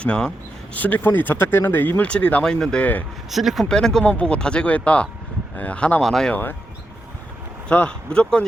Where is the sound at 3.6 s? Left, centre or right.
Centre.